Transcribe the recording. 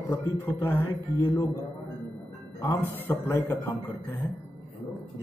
प्रतीत होता है कि ये लोग आर्म्स सप्लाई का काम करते हैं।